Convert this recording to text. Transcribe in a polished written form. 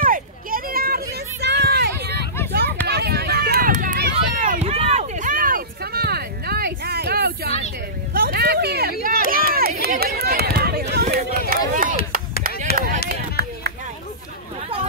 Get it out of this side. Don't pass it Go, guys, go. You got this, Knights. Come on. Nice. Go, Jonathan. Go to him. Matthew, you got it.